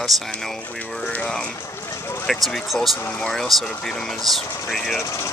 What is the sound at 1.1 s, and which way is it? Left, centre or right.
Speech, centre.